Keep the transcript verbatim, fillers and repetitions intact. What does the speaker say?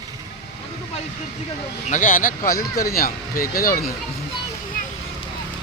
എന്നൊക്കെ എന്നെ കല്ലെടുത്തെറിഞ്ഞാ ഫേക്കജ് അവിടുന്ന്.